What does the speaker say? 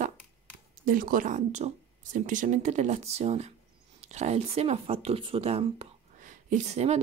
Del coraggio, semplicemente dell'azione. Cioè il seme ha fatto il suo tempo, il seme.